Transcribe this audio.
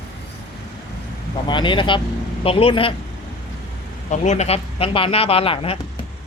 ประมาณนี้นะครับ ตรงรุ่นนะฮะ ตรงรุ่นนะครับ ทั้งบานหน้าบานหลังนะฮะ